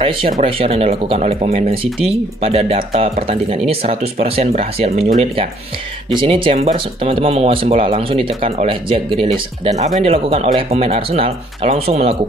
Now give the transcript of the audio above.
Pressure-pressure yang dilakukan oleh pemain Man City pada data pertandingan ini 100% berhasil menyulitkan. Di sini Chambers, teman-teman, menguasai bola, langsung ditekan oleh Jack Grealish, dan apa yang dilakukan oleh pemain Arsenal langsung melakukan